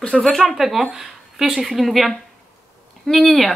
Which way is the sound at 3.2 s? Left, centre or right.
Centre.